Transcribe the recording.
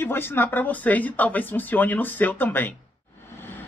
E vou ensinar para vocês e talvez funcione no seu também.